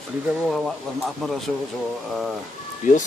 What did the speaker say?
Flitterwoche, was macht man da so? Bier.